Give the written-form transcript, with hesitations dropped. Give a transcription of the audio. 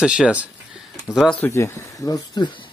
Сейчас. Здравствуйте. Здравствуйте.